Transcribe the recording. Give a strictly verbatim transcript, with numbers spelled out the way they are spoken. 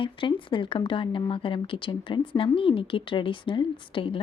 Hi friends, welcome to Annamma Karam kitchen. Friends, நம்ம இன்றைக்கி traditional ஸ்டைலில்.